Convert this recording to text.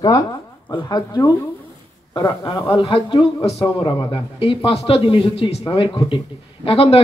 ওয়াল হাজ্জু ওয়াস সাওম রমাদান। এই পাঁচটা জিনিস হচ্ছে ইসলামের খুঁটি। এখন।